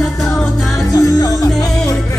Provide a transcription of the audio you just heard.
なたを訪ね。